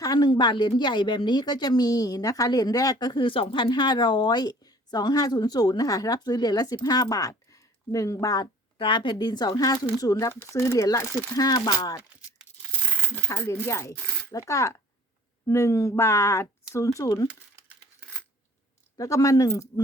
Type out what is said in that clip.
คะ1 บาทเหรียญใหญ่แบบนี้ก็จะมีนะคะ เหรียญแรกก็คือ 2,500 2500นะคะ รับซื้อเหรียญละ 15 บาท 1 บาทตราแผ่นดิน 2500 รับซื้อเหรียญละ 15 บาท นะคะ เหรียญใหญ่ แล้วก็ 1 บาท 00แล้วก็มา1